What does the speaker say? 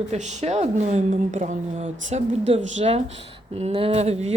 Ще одною мембраною, це буде вже не.